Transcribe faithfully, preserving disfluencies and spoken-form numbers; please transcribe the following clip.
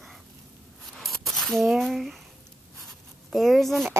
There, there's an